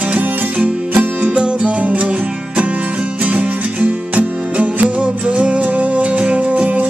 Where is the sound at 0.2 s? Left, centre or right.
Right.